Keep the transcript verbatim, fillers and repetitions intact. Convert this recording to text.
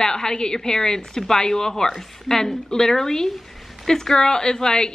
About how to get your parents to buy you a horse. Mm-hmm. And literally, this girl is like,